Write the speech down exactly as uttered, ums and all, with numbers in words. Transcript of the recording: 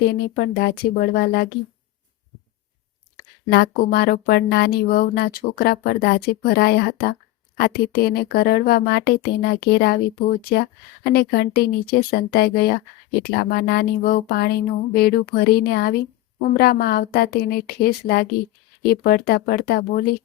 તેને પણ દાઝી બળવા લાગી. નાગકુમારો પણ નાની વહુના છોકરા પર દાઝી ભરાયા હતા. આથી તેને કરડવા માટે તેના ઘેર આવી પહોંચ્યા અને ઘંટી નીચે સંતાઈ ગયા. એટલામાં નાની વહુ પાણીનું બેડું ભરીને આવી. ઉમરામાં આવતા તેને ઠેસ લાગી. એ પડતા પડતા બોલી.